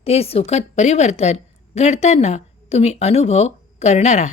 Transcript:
ते सुखद परिवर्तन घडताना तुम्ही अनुभव करणार आहात.